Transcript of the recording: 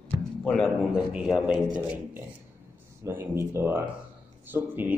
Por la Bundesliga 2020. Los invito a suscribirse.